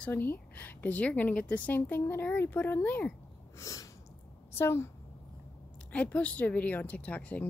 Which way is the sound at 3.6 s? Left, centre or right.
Left.